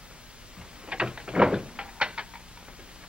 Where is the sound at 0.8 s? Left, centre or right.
Right.